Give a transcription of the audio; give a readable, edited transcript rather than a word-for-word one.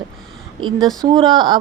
இந்த சூரா.